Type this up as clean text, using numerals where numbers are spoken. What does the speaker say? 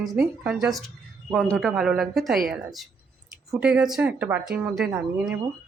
নেই, কারণ জাস্ট গন্ধটা ভালো লাগবে তাই এলাচ। ফুটে গেছে, একটা বাটির মধ্যে নামিয়ে নেব।